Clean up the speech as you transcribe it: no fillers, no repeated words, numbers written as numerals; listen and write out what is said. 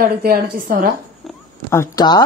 అడిగితే ఆలోచిస్తావురా? అట్టా.